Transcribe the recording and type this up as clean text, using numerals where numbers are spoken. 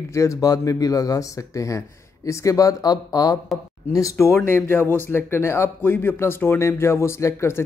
Details बाद में भी लगा सकते हैं। इसके बाद अब आप अपने स्टोर नेम जो है वो सिलेक्ट करना है। आप कोई भी अपना स्टोर नेम जो है वो सिलेक्ट कर सकते।